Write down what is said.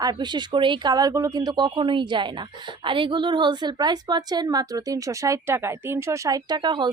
আর বিশেষ করে এই কালারগুলো কিন্তু কখনোই যায় না। আর এগুলোর হোলসেল প্রাইস পাচ্ছেন মাত্র 360 টাকায়, 360 টাকা।